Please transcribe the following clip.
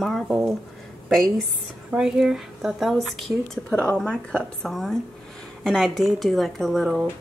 Marble base right here. Thought that was cute to put all my cups on. And I did do like a little